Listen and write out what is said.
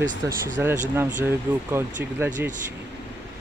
Czystość, zależy nam, żeby był kącik dla dzieci.